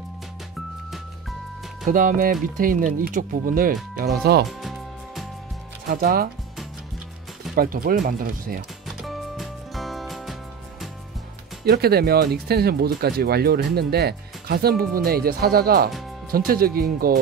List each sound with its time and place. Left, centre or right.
1.9 s speech: right
4.5 s music: centre
5.9 s speech: right
7.5 s speech: right
8.8 s music: centre
11.6 s speech: right